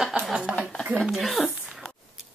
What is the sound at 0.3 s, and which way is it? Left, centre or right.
Speech, centre.